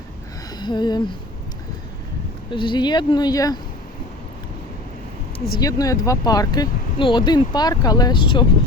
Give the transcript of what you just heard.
З'єднує два парки. Ну, один парк, але щоб